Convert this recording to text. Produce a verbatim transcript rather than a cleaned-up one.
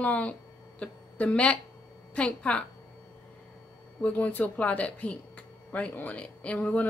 Along the, the MAC Paint Pot, we're going to apply that pink right on it, and we're going to